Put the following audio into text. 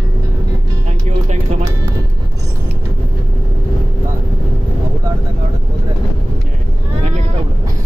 Thank you, thank you so much. ಅವಳಾಡ್ದಂಗೆ ಆಡೋಕೆ ಹೋದ್ರೆ. ಗಂಟ್ಲಿಗೆ.